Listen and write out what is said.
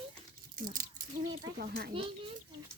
ให้แม่ไป เจ้าหายบ่